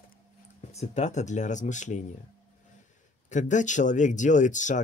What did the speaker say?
Цитата для размышления. Когда человек делает шаг